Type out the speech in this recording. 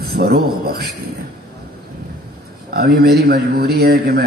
फ़रोग़ बख्शती है। अब ये मेरी मजबूरी है कि मैं।